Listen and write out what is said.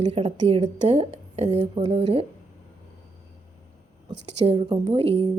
കിടത്തിയെടുത്ത് ഇതേപോലെ ഒരു സ്റ്റിച്ച് ചെയ്തെടുക്കുമ്പോൾ ഈ.